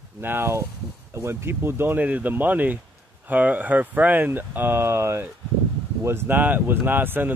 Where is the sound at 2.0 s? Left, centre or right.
Right.